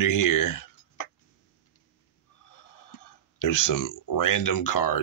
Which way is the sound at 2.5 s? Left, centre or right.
Left.